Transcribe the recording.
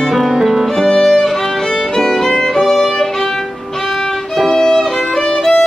(no speech)